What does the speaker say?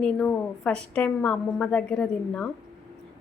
నేను first time మా అమ్మమ్మ దగ్గర తిన్నా.